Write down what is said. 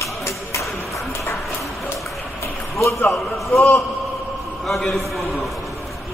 Go down, let's go. I get this one now.